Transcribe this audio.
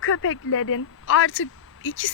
Köpeklerin artık 2